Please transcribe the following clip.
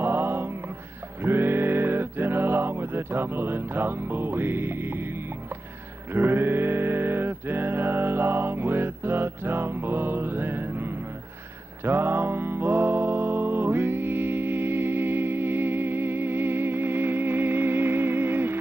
Drifting along with the tumbling tumbleweed. Drifting along with the tumbling tumbleweed.